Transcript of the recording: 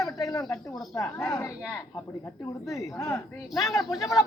விட்டைகள் நான் கட்டு கொடுத்தா. அப்படி கட்டு கொடுத்து நாங்கள் புஜபல.